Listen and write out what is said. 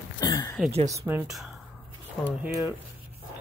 Adjustment. So here.